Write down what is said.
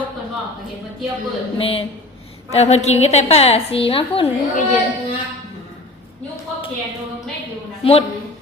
เพิ่นบอกก็เห็นเพิ่นเที่ยวเปิด แม่นแต่เพิ่นกินก็แต่ป้าสีมาพุ่นมันก็เย็น ยุบก็แขนโดนไม่อยู่นะ หมด